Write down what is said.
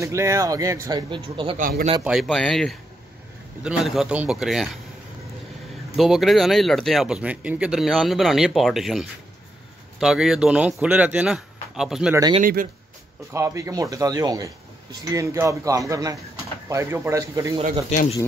निकले हैं आगे एक साइड पे छोटा सा काम करना है। पाइप आए हैं ये, इधर मैं दिखाता हूँ। बकरे हैं, दो बकरे जो है ना ये लड़ते हैं आपस में, इनके दरमियान में बनानी है पार्टीशन, ताकि ये दोनों खुले रहते हैं ना, आपस में लड़ेंगे नहीं फिर, और खा पी के मोटे ताज़े होंगे। इसलिए इनका अभी काम करना है। पाइप जो पड़ा है इसकी कटिंग वगैरह करते हैं मशीन।